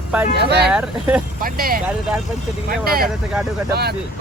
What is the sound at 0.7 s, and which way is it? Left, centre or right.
Speech, centre.